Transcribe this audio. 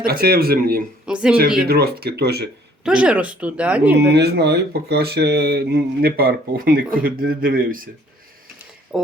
А це я в землі. В землі. Це відростки теж. Теж ростуть, да, ніби? Не знаю, поки ще не парпав, не дивився.